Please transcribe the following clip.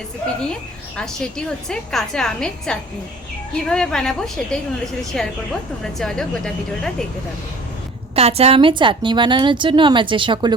Recipe নিয়ে, আর সেটি হচ্ছে কাঁচা আমের চাটনি। কিভাবে বানাবো সেটাই তোমাদের সাথে শেয়ার করব। তোমরা চলো গোটা ভিডিওটা দেখতে থাকো। কাঁচা আমের চাটনি বানানোর জন্য আমার যে সকল